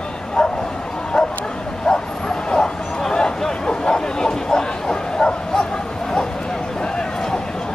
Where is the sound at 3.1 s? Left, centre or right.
Centre.